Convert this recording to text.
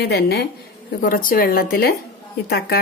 തന്നെ കുറച്ച് വെള്ളത്തിൽ ഈ തക്കാളി.